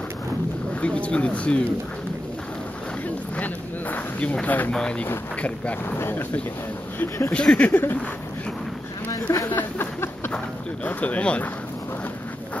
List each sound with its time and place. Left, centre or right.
0.7 s speech: centre
3.3 s a sound: centre
4.7 s speech: centre
5.9 s speech: left
7.3 s speech: centre
9.1 s speech: left
9.6 s a sound: left
10.3 s speech: centre